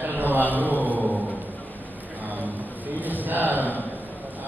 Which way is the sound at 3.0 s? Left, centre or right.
Right.